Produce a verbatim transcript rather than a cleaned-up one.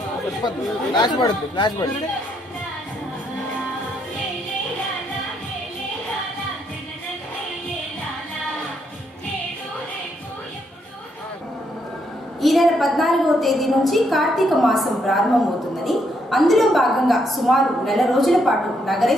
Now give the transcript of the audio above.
Flash పడుద్ది, flash పడుద్ది. ఈ నెల పద్నాలుగవ తేదీ నుంచి కార్తీక మాసం ప్రారంభమవుతుందని, అందులో భాగంగా సుమారు నెల రోజుల పాటు నగరే.